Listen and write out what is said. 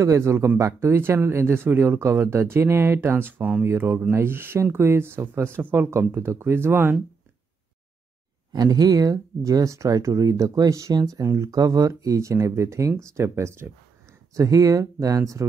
Hello guys, welcome back to the channel. In this video, we'll cover the GenAI Transform Your Organization quiz. So first of all, come to the quiz 1. And here, just try to read the questions and we'll cover each and everything step by step. So here, the answer